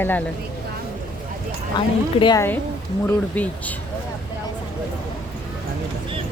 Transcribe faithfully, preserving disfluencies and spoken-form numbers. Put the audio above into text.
आलं आणि इकडे आहे मुरुड बीच.